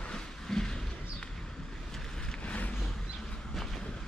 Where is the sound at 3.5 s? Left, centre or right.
Centre.